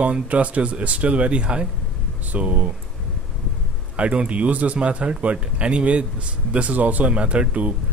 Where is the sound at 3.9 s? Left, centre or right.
Right.